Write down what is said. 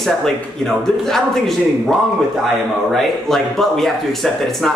Accept, like, you know, I don't think there's anything wrong with the IMO, right? Like, but we have to accept that it's not